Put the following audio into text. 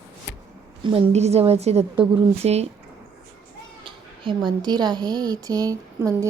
मंदिर जवळचे दत्तगुरूंचे हे मंदिर आहे. इथे मंदिर.